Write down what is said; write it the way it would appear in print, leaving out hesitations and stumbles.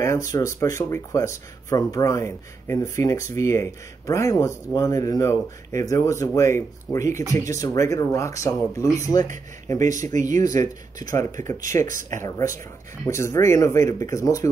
Answer a special request from Brian in the Phoenix, VA. Brian wanted to know if there was a way where he could take just a regular rock song or blues lick and basically use it to try to pick up chicks at a restaurant, which is very innovative because most people